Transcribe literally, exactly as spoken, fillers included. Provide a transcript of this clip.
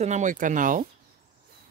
На мой канал.